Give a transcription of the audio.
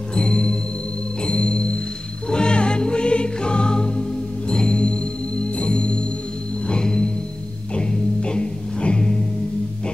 When we come.